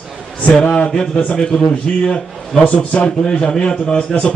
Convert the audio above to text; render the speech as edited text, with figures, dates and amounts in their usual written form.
Será dentro dessa metodologia, nosso oficial de planejamento, nessa.